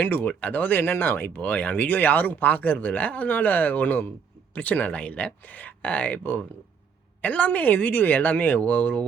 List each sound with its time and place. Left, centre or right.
0.3 s speech: left
1.4 s speech: left